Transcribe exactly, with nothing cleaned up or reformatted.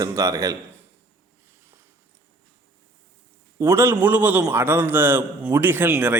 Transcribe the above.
சென்றார்கள். உடல் முழுவதும் அடர்ந்த முடிகள் நிறை.